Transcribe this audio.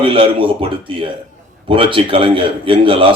அறிமுகப்படுத்திய புரட்சி கலைஞர் எங்கள்.